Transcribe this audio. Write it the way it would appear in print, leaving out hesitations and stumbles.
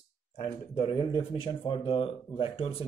And the real definition for the vectors in